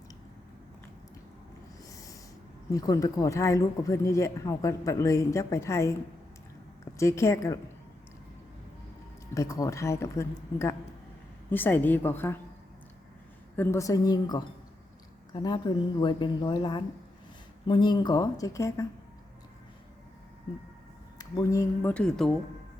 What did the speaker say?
มีคนไปขอถ่ายรูปกับเพิ่นเยอะแยะเฮาก็เลยอยากไปถ่ายกับเจ๊แขกก็ไปขอถ่ายกับเพิ่นมันก็นิสัยดีกว่าค่ะ เพิ่นบ่ใส่ยิงก่อขนาดเพิ่นรวยเป็นร้อยล้านบ่ยิงก่อเจ๊แขกอะบ่ยิงบ่ถือโต